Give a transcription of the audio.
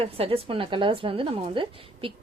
Suggest பண்ண கலர்ஸ்ல வந்து நம்ம வந்து பிக்.